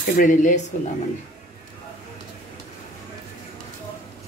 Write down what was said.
ఇప్పుడు ఇది వేసుకుందామండి.